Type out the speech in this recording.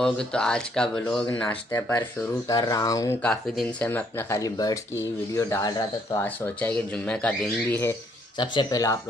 तो आज का व्लॉग नाश्ते पर शुरू कर रहा हूँ। काफ़ी दिन से मैं अपने खाली बर्ड्स की वीडियो डाल रहा था, तो आज सोचा कि जुम्मे का दिन भी है, सबसे पहले आप।